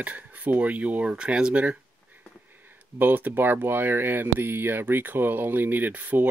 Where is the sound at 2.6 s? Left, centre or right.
Right.